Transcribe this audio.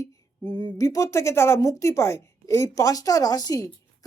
বিপদ থেকে তারা মুক্তি পায়। এই পাঁচটা রাশি।